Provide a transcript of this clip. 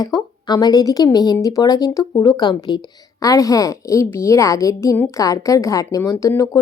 দেখো আমার এদিকে মেহেন্দি পড়া কিন্তু পুরো কমপ্লিট। আর হ্যাঁ, এই বিয়ের আগের দিন কার কার ঘাট নেমন্তন্ন।